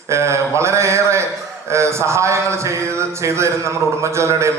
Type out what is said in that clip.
വളരെയേറെ സഹായങ്ങൾ ചെയ്തു തരുന്ന നമ്മുടെ ഉടുമ്പൻചോലയുടെ.